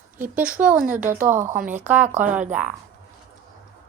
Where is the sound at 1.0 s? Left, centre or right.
Right.